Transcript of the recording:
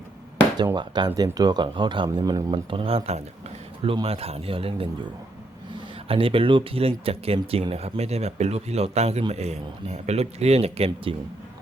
จังหวะการเตรียมตัวก่อนเข้าทำเนี่ยมันค่อนข้างต่างจากรูปมาตรฐานที่เราเล่นกันอยู่ อันนี้เป็นรูปที่เล่นจากเกมจริงนะครับ ไม่ได้แบบเป็นรูปที่เราตั้งขึ้นมาเองนะฮะเป็นรูปที่เล่นจากเกมจริง